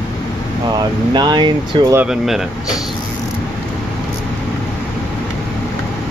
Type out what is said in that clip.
9 to 11 minutes.